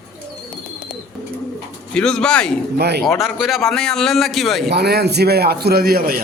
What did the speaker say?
ফিরোজ ভাই, ভাই। অর্ডার কইরা বানাই আনলেন নাকি ভাই? বানাই আনছি ভাই, আতুরা দিয়া ভাই।